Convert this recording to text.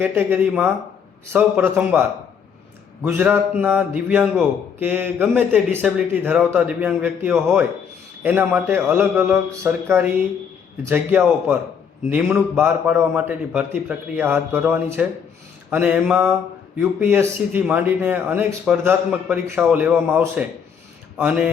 કેટેગરીમાં સૌ પ્રથમવાર ગુજરાતના દિવ્યાંગો કે ગમે તે ડિસેબિલિટી ધરાવતા દિવ્યાંગ વ્યક્તિઓ હોય, એના માટે અલગ અલગ સરકારી જગ્યાઓ પર નિમણૂક બહાર પાડવા માટેની ભરતી પ્રક્રિયા હાથ ધરવાની છે અને એમાં યુપીએસસીથી માંડીને અનેક સ્પર્ધાત્મક પરીક્ષાઓ લેવામાં આવશે અને.